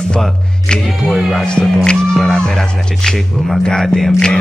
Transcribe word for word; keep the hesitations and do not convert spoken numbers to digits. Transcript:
Fuck, yeah, your boy rocks slip-ons, but I bet I snatch a chick with my goddamn Vans.